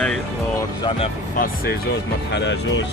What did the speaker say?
ورجعنا في ال phase C 2، مرحلة 2.